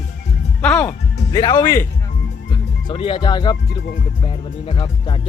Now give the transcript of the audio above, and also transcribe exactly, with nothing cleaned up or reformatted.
มาเฮาเรียนเอาวี สวัสดีอาจารย์ครับธีรพงศ์เดอะแบนด์วันนี้นะครับจาก